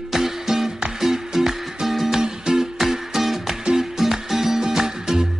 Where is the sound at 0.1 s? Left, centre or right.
Centre.